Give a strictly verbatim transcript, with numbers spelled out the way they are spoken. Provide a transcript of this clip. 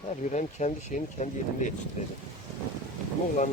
Her yörenin kendi şeyini kendi yerinde yetiştirecek. Muğla'nın.